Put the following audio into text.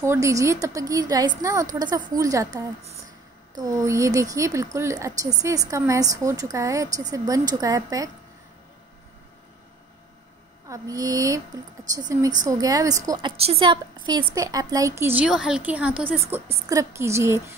छोड़ दीजिए, तब तक ये राइस ना थोड़ा सा फूल जाता है। तो ये देखिए बिल्कुल अच्छे से इसका मैश हो चुका है, अच्छे से बन चुका है पैक। अब ये अच्छे से मिक्स हो गया है। अब इसको अच्छे से आप फेस पे अप्लाई कीजिए और हल्के हाथों से इसको स्क्रब कीजिए।